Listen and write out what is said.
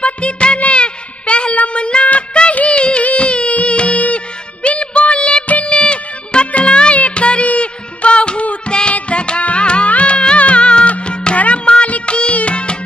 पति तने पहलम ना कही, बिन बोले बिन बतलाए करी बहू ते दगा। धर्म मालिकी।